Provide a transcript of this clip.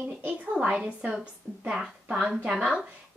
A Kaleidosoaps bath bomb demo.